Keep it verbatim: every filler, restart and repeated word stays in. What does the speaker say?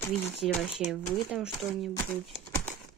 Видите ли вообще вы там что-нибудь.